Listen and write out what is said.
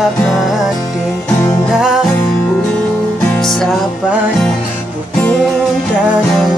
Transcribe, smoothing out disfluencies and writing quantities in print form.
Natin pinag-usapan. Pupunta.